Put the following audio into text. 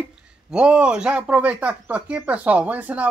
Vou já aproveitar que tô aqui, pessoal, vou ensinar.